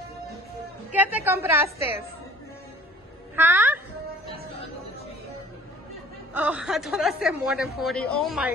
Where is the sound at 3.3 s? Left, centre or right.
Centre.